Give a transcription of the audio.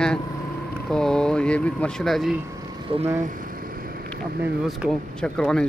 हैं। तो ये भी कमर्शियल है जी। तो मैं अपने व्यूअर्स को चेक करवाने।